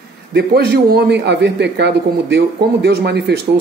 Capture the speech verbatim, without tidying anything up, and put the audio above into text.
Depois de o homem haver pecado, como Deus, como Deus manifestou